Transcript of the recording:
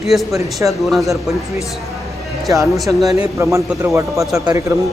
TS परीक्षा 2025च्या अनुषंगाने प्रमाणपत्र वाटपाचा कार्यक्रम.